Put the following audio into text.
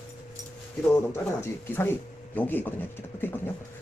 얘도 너무 짧아요. 아직 이 살이 여기에 있거든요. 이렇게 딱 끝에 있거든요.